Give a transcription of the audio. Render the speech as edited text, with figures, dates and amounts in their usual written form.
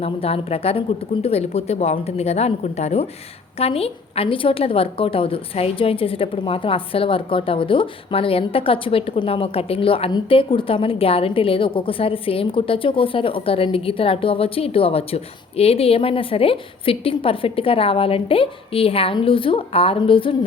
దాని ప్రకారం కుట్టుకుంటూ వెళ్ళిపోతే బాగుంటుంది కదా అనుకుంటారు. కానీ అన్ని చోట్ల అది వర్కౌట్ అవ్వదు. సైడ్ జాయిన్ చేసేటప్పుడు మాత్రం అస్సలు వర్కౌట్ అవ్వదు. మనం ఎంత ఖర్చు పెట్టుకున్నామో కటింగ్లో అంతే కుడతామని గ్యారంటీ లేదు. ఒక్కొక్కసారి సేమ్ కుట్టచ్చు, ఒక్కొక్కసారి ఒక రెండు గీతలు అటు అవ్వచ్చు, ఇటు అవ్వచ్చు. ఏది ఏమైనా సరే ఫిట్టింగ్ పర్ఫెక్ట్గా రావాలంటే ఈ hand loose, arm loose.